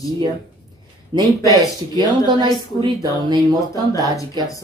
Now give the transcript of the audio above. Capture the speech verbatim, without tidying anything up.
Dia, nem peste que anda na escuridão, nem mortandade que assola.